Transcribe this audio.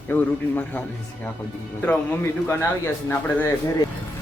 એવું રૂટીન મારે હાલે છે આખો દિવસ. મિત્રો, મમ્મી દુકાને આવી ગયા છે ને આપણે જઈએ ઘરે.